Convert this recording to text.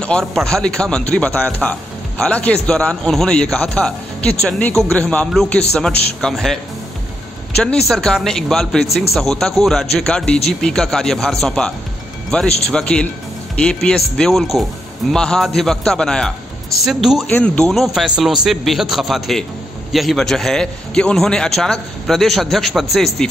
और पढ़ा लिखा मंत्री बताया था। हालांकि इस दौरान उन्होंने ये कहा था कि चन्नी को गृह मामलों की समझ कम है। चन्नी सरकार ने इकबाल प्रीत सिंह सहोता को राज्य का डीजीपी का कार्यभार सौंपा। वरिष्ठ वकील एपीएस देओल को महाधिवक्ता बनाया। सिद्धू इन दोनों फैसलों से बेहद खफा थे। यही वजह है कि उन्होंने अचानक प्रदेश अध्यक्ष पद से इस्तीफा।